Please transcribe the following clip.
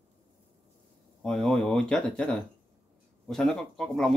Ôi ôi ôi, chết rồi chết rồi. Ủa sao nó có cọng lông?